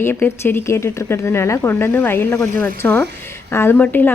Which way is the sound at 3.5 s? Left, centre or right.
Left.